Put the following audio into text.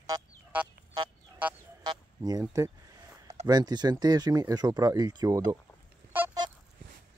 Niente. 20 centesimi e sopra il chiodo.